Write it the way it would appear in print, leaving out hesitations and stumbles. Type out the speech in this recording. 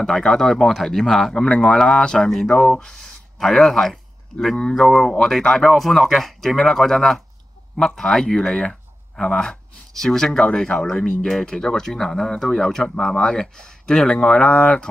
大家都可以幫我提點下。咁另外啦，上面都提一提，令到我哋帶俾我歡樂嘅，記唔記得嗰陣啊？乜太與你啊，係嘛？笑聲救地球裡面嘅其中一個專欄啦，都有出漫畫嘅。跟住另外啦，同。